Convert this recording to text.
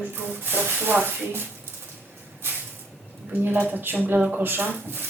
Już było po prostu łatwiej, by nie latać ciągle do kosza.